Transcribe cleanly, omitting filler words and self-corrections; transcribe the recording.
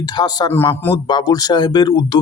হাসান মাহমুদ বাবুল সাহেবের উদ্যোগে।